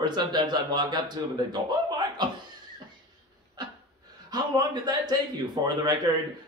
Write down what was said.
Or sometimes I'd walk up to them and they'd go, oh my God. How long did that take you? For the record,